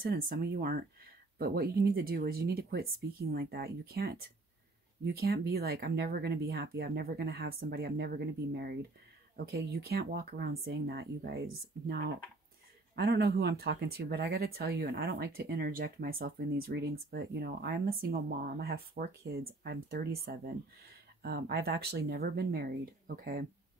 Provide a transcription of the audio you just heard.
And some of you aren't. But what you need to do is you need to quit speaking like that. You can't be like, I'm never going to be happy. I'm never going to have somebody. I'm never going to be married. Okay. You can't walk around saying that, you guys. Now, I don't know who I'm talking to, but I got to tell you, and I don't like to interject myself in these readings, but you know, I'm a single mom. I have 4 kids. I'm 37. I've actually never been married. Okay.